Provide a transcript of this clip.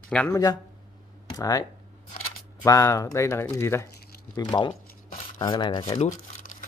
Ngắn nhá. Đấy. Và đây là cái gì đây? Túi bóng. À, cái này là cái đút.